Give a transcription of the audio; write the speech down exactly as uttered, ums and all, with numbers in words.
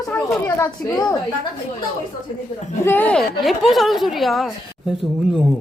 하는 소리야 나 지금. 나 이쁘다고 했어 쟤네들한테. 그래, 예뻐서 하는 소리야. 그래서 운동하고.